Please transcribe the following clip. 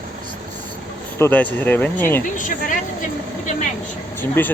110 гривень. Ні, ні. Чим більше берете, тим буде менше. Чим більше,